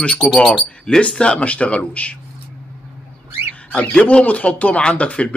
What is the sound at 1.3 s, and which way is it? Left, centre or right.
Speech, left.